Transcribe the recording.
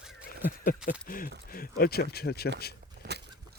옳지, 옳지, 옳지, 옳지.